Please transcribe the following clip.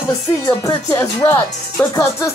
See your bitch ass rap because this.